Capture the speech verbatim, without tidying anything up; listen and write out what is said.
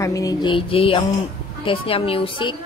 Kami ni J J, ang test niya music.